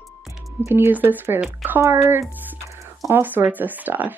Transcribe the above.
You can use this for the cards, all sorts of stuff.